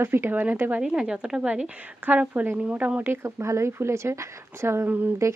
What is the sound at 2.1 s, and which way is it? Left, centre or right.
A woman's voice, right.